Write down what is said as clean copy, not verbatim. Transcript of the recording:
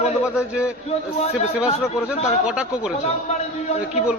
বন্দ্যোপাধ্যায় যে সেবাশ্রয় করেছেন তাকে কটাক্ষ করেছেন, কি বলবেন?